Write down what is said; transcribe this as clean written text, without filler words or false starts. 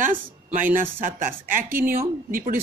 Minus 27, একই নিয়ম, বিপরীত।